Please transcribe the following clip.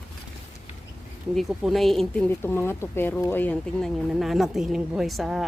Hindi ko po naiintindi itong mga to, pero ayan, tingnan nyo, nananatiling buhay sa